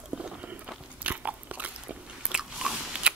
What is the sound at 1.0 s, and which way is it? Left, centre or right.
Biting, right.